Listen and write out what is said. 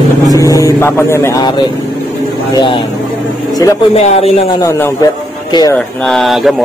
Si papa niya may-ari. Ayan. Sila po yung may-ari ng ano, ng vet care na gamot.